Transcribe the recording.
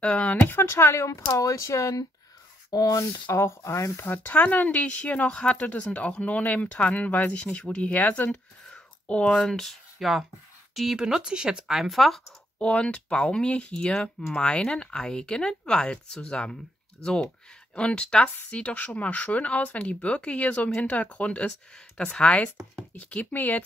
Nicht von Charlie und Paulchen. Und auch ein paar Tannen, die ich hier noch hatte. Das sind auch No-Name-Tannen, weiß ich nicht, wo die her sind. Und ja, die benutze ich jetzt einfach und baue mir hier meinen eigenen Wald zusammen. So, und das sieht doch schon mal schön aus, wenn die Birke hier so im Hintergrund ist. Das heißt, ich gebe mir jetzt